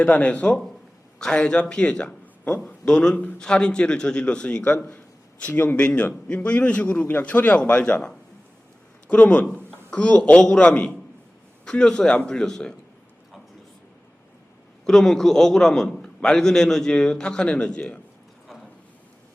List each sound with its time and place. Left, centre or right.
0.0 s a man's voice: left
9.0 s a man's voice: centre
14.8 s a man's voice: centre
18.4 s a sound: centre